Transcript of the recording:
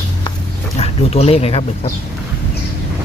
อ่ะดูตัวเลขหน่อยครับเบิกทรัพย์